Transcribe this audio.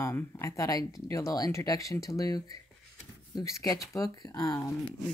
I thought I'd do a little introduction to Luke's sketchbook. We